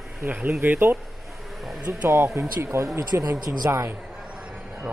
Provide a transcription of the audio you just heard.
Ngả lưng ghế tốt, giúp cho quý anh chị có những cái chuyến hành trình dài.